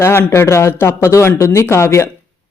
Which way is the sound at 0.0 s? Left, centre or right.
Left.